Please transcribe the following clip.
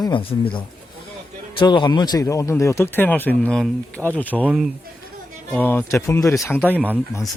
많습니다. 저도 한 번씩 오는데요. 득템할 수 있는 아주 좋은 제품들이 상당히 많습니다.